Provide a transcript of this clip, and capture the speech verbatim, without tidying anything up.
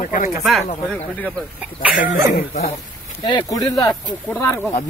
ಏ ಕುಡಿದ ಕುಡ್ದಾರ.